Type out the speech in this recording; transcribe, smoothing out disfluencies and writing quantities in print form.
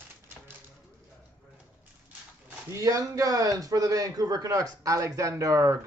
Young Guns for the Vancouver Canucks, Alexander